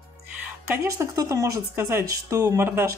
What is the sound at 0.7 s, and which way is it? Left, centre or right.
Speech, centre.